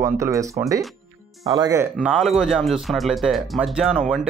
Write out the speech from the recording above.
వంతులు వేసుకోండి. అలాగే నాలుగో జాము చూసుకున్నట్లయితే మధ్యాహ్నం 1